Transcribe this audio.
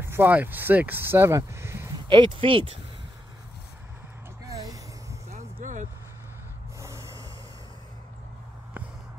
5, 6, 7, 8 feet. Okay, sounds good.